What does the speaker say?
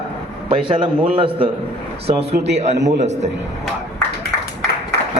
पैशाला मोल नसतं, संस्कृती अनमोल असते.